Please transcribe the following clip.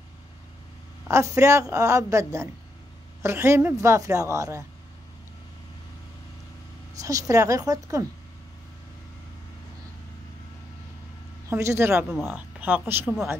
Ev firax ev beden. Rihê min bi va firaxa re. Ez hiş firaxê xwe dikim. Hevce de rabim wa paqij kim û.